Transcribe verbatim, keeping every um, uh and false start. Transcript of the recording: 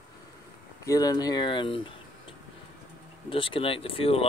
Get in here and disconnect the fuel.